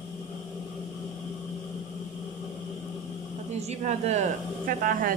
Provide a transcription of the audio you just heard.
غادي نجيب هاد القطعة.